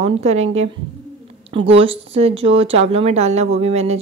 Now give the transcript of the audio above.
करेंगे। गोश्त जो चावलों में डालना वो भी मैंने।